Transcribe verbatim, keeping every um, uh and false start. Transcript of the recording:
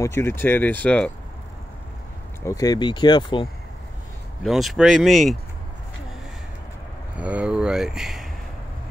Want you to tear this up. Okay, be careful. Don't spray me. All right.